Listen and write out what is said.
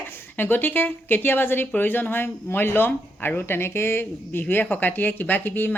গতিকে কেতিয়াবা যদি প্ৰয়োজন হয় মই ল'ম আৰু তেনেকৈ বিহুৱে সংক্ৰান্তিয়ে কিবা কিবি।